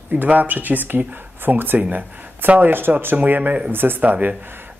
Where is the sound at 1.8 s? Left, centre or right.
Right.